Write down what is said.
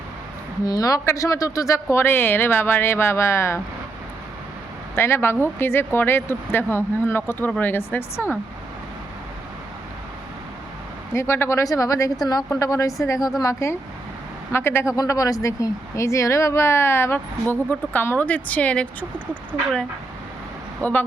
নখ কাটার সময় তুত্তু যা করে রে বাবা রে বাবা, তাই না বাঘু? কি যে করে তুই দেখো, এখন নখ কত বড় বড় হয়ে গেছে, দেখছো? দেখি কয়টা বড় হয়েছে বাবা, দেখি তো নখ কোনটা বড় হয়েছে, দেখো তো মাকে, মাকে দেখো কোনটা বড় হয়েছে দেখি। এই যে ওরে বাবা, আবার বঘু একটু কামড়ও দিচ্ছে, দেখছো কুট কুট কুট করে। ও বাঘ।